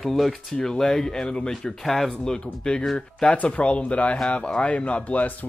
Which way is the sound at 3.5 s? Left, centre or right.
Left.